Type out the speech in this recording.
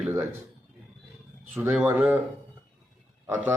जायचं. सुदैवानं आता.